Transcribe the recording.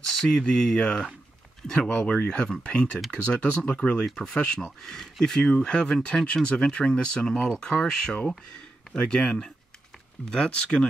See the well, where you haven't painted, because that doesn't look really professional. If you have intentions of entering this in a model car show, again, that's going